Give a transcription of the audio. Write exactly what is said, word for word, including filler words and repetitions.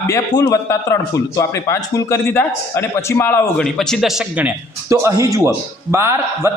બે ફૂલ વત્તા ત્રણ ફૂલ, તો આપણે પાંચ ફૂલ કરી દીધા અને પછી માળાઓ ગણી, પછી દશક ગણ્યા. તો અહીં જુઓ, બાર.